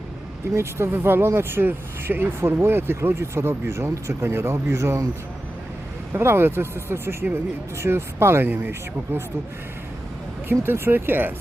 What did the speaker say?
I mieć to wywalone, czy się informuje tych ludzi, co robi rząd, czego nie robi rząd. Naprawdę, to jest coś, to się w pale nie mieści po prostu. Kim ten człowiek jest?